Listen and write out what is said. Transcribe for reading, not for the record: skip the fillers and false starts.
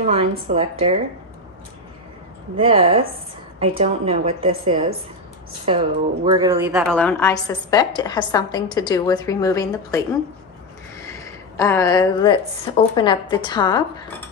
Line selector. This, I don't know what this is, so we're gonna leave that alone. I suspect it has something to do with removing the platen. Let's open up the top.